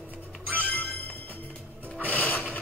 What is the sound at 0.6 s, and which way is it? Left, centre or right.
Music, left.